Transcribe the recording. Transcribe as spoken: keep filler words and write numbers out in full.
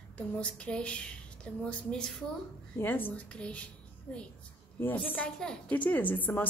The most gracious, the most merciful, Yes. the most gracious. Wait. Yes. Is it like that? It is. It's the most.